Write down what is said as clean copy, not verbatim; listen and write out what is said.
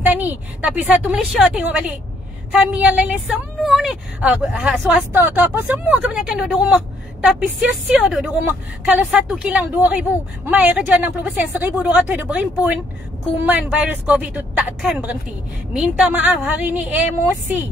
Tani. Tapi satu Malaysia tengok balik. Kami yang lain-lain semua ni, hak swasta ke apa, semua kebanyakan duduk di rumah. Tapi sia-sia duduk di rumah. Kalau satu kilang 2,000, mai kerja 60%, 1,200 dia berhimpun, kuman virus COVID tu takkan berhenti. Minta maaf hari ni emosi.